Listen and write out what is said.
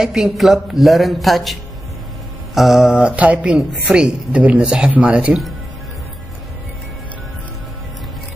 Typing Club learn touch typing free ድብል ንፅሕፍ ማለት እዩ።